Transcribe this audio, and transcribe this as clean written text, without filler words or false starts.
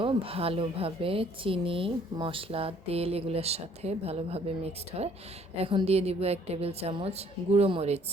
ভালোভাবে চিনি, মশলা, তেল এগুলোর সাথে ভালোভাবে মিক্সড হয়। এখন দিয়ে দিব 1 টেবিল চামচ গুঁড়ো মরিচ।